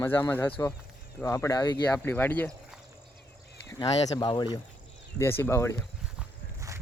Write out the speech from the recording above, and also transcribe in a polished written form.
મજામાં જ હશો. તો આપણે આવી ગયા આપણી વાડીએ. ને આયા છે બાવળીઓ, દેશી બાવળીઓ.